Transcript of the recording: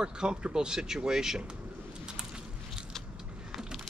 Comfortable situation.